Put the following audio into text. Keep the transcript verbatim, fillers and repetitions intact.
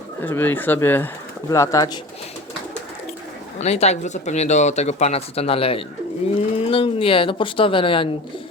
Żeby ich sobie oblatać. No i tak wrócę pewnie do tego pana, co ten, ale no nie, no pocztowe, no ja.